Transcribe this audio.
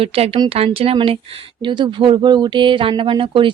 একদম টানছে না, মানে যেহেতু ভোর ভোর উঠে রান্নাবান্না করি।